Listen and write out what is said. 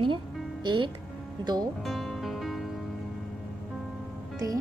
है। 1 2 3।